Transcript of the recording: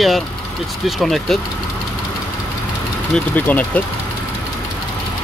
Here it's disconnected, need to be connected.